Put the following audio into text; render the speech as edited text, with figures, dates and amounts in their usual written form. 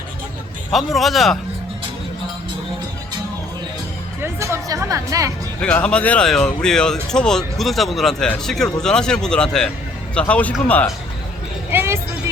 밥 먹으러 가자. 연습 없이 하면 안 돼. 그러니까 한마디 해라요. 우리 초보 구독자분들한테, 10km 도전하시는 분들한테 자, 하고 싶은 말. LSD.